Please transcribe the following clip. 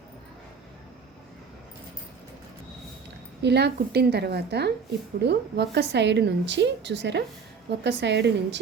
ఇలా కుట్టిన తర్వాత ఇప్పుడు ఒక సైడ్ నుంచి చూసారా, ఒక సైడ్ నుంచి.